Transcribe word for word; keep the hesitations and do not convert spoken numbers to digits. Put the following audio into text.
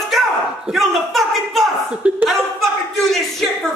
Go! Get on the fucking bus! I don't fucking do this shit for